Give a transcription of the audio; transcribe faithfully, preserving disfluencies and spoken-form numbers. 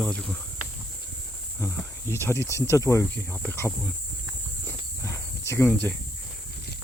가지고 어, 이 자리 진짜 좋아요. 여기 앞에 가보면 지금 이제.